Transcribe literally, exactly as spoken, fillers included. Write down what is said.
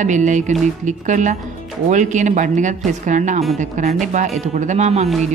Bell icon එක click කරලා all කියන බටන් එකත් ප්‍රෙස් කරන්න අමතක කරන්න එපා. එතකොට තමයි මං වීඩියෝ.